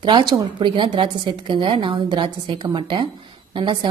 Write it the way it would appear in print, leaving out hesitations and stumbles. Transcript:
திராட்சை உங்களுக்கு பிடிக்குன்னா திராட்சை சேர்த்துக்கோங்க. நான் வந்து திராட்சை சேர்க்க மாட்டேன். நல்லா.